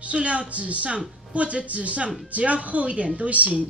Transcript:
塑料纸上或者纸上，只要厚一点都行。